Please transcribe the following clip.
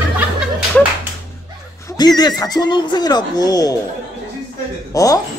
니 내 사촌 동생이라고. 어?